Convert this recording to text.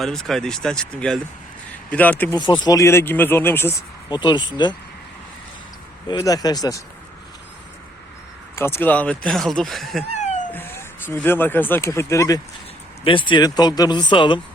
Halimiz kaydı. İşten çıktım geldim. Bir de artık bu fosforlu yere girme zorundaymışız. Motor üstünde. Öyle arkadaşlar. Kaskı da Ahmet'ten aldım. Şimdi gidelim arkadaşlar, köpekleri bir besleyelim. Tavuklarımızı sağalım.